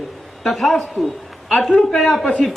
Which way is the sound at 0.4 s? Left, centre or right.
Centre.